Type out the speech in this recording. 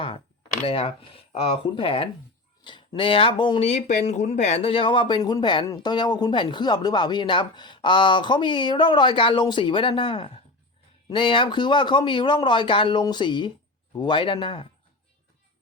ทนะครับขุนแผน นะครับองค์นี้เป็นขุนแผนต้องใช้คำว่าเป็นขุนแผน ต้องใช้ว่าขุนแผนเคลือบหรือเปล่าพี่นะครับ เขามีร่องรอยการลงสีไว้ด้านหน้า นะครับคือว่าเขามีร่องรอยการลงสีไว้ด้านหน้า